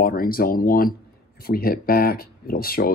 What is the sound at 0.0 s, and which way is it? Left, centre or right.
Speech, left.